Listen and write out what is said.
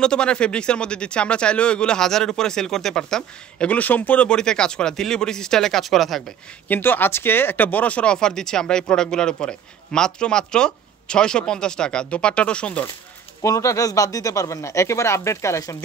উন্নত মানের ফেব্রিক্সের মধ্যে দিচ্ছি। আমরা চাইলেও এগুলো হাজারের উপরে সেল করতে পারতাম। এগুলো সম্পূর্ণ বডিতে কাজ করা, দিল্লি বডি স্টাইলে কাজ করা থাকবে। কিন্তু আজকে একটা বড় সড়ো অফার দিচ্ছি আমরা এই প্রোডাক্টগুলোর উপরে, মাত্র মাত্র 650 টাকা। দোপাট্টাটাও সুন্দর, কোনোটা ড্রেস বাদ দিতে পারবেন না, একেবারে আপডেট কালেকশন।